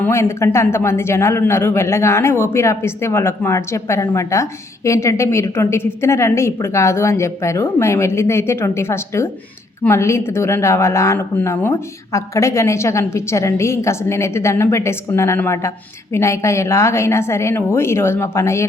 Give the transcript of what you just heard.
ఎందుకంటే అంతమంది జనాలు ఉన్నారు. వెళ్ళగానే ఓపీ రాపిస్తే వాళ్ళు ఒక మాట చెప్పారనమాట. ఏంటంటే మీరు 25th రండి, ఇప్పుడు కాదు అని చెప్పారు. మేము వెళ్ళింది అయితే 21st. మళ్ళీ ఇంత దూరం రావాలా అనుకున్నాము. అక్కడే గణేష కనిపించారండి. ఇంకా అసలు నేనైతే దండం పెట్టేసుకున్నాను అనమాట. వినాయక ఎలాగైనా సరే నువ్వు ఈరోజు మా పని.